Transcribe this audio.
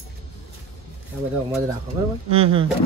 આ બધા આમાં જ રાખો, બરાબર. હમ હમ.